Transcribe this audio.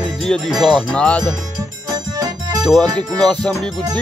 Um dia de jornada. Estou aqui com nosso amigo.